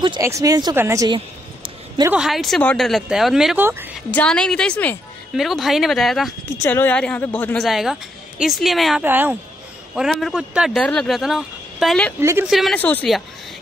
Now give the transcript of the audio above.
कुछ एक्सपीरियंस तो करना चाहिए। मेरे को हाइट से बहुत डर लगता है और मेरे को जाना ही नहीं था इसमें। मेरे को भाई ने बताया था कि चलो यार यहाँ पे बहुत मज़ा आएगा, इसलिए मैं यहाँ पे आया हूँ। और ना मेरे को इतना डर लग रहा था ना पहले, लेकिन फिर मैंने सोच लिया।